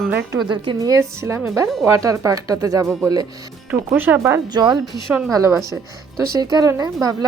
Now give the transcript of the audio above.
আমরা একটু ওদেরকে নিয়ে এসেছিলাম, এবার ওয়াটার পার্কটাতে যাব বলে। টুকুস আবার জল ভীষণ ভালোবাসে, তো সেই কারণে ভাবলাম।